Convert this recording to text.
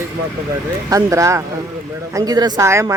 ಮಾಡ್ಕೋಬೇಡ್ರಿ. ಅಂದ್ರ ಹಂಗಿದ್ರೆ ಸಹಾಯ.